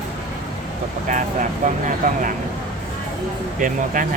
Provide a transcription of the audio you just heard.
กดปากกาสลับกล้องหน้ากล้องหลัง เปลี่ยนโหมดการถ่าย